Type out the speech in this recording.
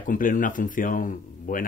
Cumplen una función buena.